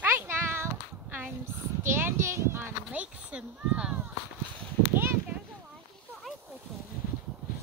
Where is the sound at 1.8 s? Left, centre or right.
Right.